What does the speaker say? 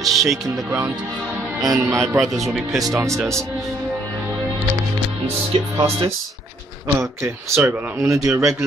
Shaking the ground, and my brothers will be pissed downstairs. And skip past this. Okay, sorry about that. I'm gonna do a regular.